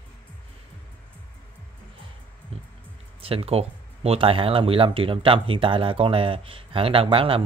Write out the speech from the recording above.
Senko mua tại hãng là 15 triệu 500, hiện tại là con này hãng đang bán là.